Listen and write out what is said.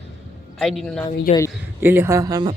આઈડીનું નામ જોઈ એટલે હર હરમાં.